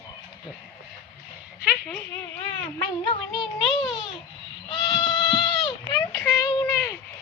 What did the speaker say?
ฮ่าฮ่าฮ่าฮ่าไม่รอดแน่แน่ๆเอ๊ะนั่นใครน่ะ